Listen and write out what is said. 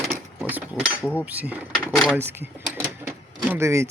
Ось плоскогубці ковальські. Ну, дивіться.